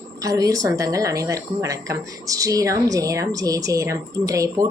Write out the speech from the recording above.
அருயிர் சொந்தங்கள் அனைவருக்கும் வணக்கம். ஸ்ரீராம் ஜெயராம் ஜெய ஜெயராம். இன்றைய.